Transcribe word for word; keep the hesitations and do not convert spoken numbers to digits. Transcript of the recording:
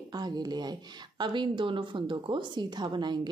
आगे ले आए। अब इन दोनों फंदों को सीधा बनाएंगे।